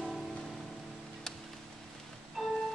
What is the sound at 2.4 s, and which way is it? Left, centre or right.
Music, centre.